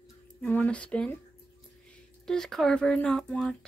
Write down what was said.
You want to spin? Does Carver not want?